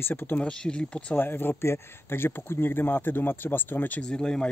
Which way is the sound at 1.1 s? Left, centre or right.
Left.